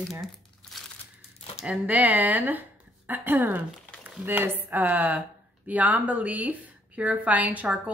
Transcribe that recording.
Here. And then this Beyond Belief Purifying Charcoal.